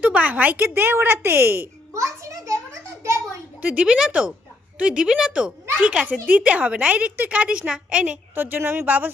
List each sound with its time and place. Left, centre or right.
0.0 s speech: right
0.7 s a child's voice: right
3.6 s speech: right
3.8 s a woman's voice: centre
8.4 s a child's voice: right